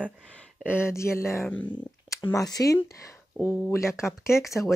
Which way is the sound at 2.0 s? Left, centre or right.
Left.